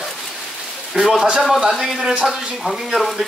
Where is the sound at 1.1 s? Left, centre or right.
Right.